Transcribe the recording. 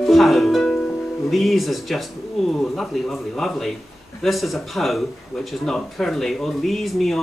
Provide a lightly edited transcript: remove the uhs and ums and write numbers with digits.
Pow. Lees is just, ooh, lovely, lovely, lovely. This is a pow, which is not curly. Oh, lees me.